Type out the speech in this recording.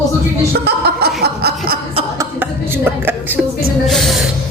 Bozucu ilişki. Kimse peşinden gidiyorsunuz. Birine.